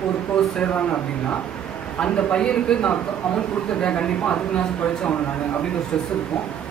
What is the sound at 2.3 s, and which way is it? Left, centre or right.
Speech, left.